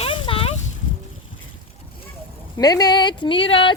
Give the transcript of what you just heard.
Mehmet, Miraç.